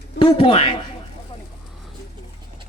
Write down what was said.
2 point.